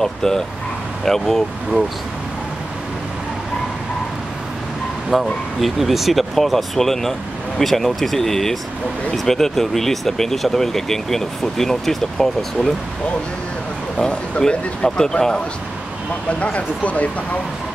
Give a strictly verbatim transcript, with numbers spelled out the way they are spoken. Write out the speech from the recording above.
Of the elbow grooves. Now, if you see the paws are swollen, uh, which I notice it is, Okay. it's better to release the bandage, otherwise you get gangrene of the foot. Do you notice the paws are swollen? Oh, yeah, yeah. I thought the Uh, wait, after, bandage, but, but, uh, now it's, but now I have to put, if not how?